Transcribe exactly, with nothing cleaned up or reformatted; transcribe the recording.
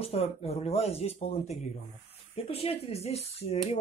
Что рулевая здесь полуинтегрирована. Переключатель здесь.